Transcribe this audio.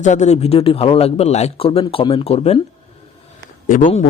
যাদের এই ভিডিওটি ভালো লাগবে লাইক করবেন, কমেন্ট করবেন এবং।